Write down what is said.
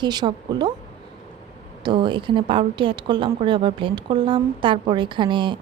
সবগুলো। তো এখানে পাউরুটি অ্যাড করলাম, করে আবার ব্লেন্ড করলাম। তারপর এখানে